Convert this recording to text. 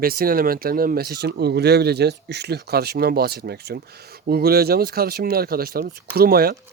Besin elementlerinin emmesi için uygulayabileceğiniz üçlü karışımdan bahsetmek istiyorum. Uygulayacağımız karışım ne arkadaşlarımız? Kurumaya,